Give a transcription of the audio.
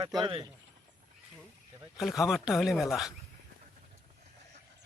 খালি খাবারটা হলে মেলা।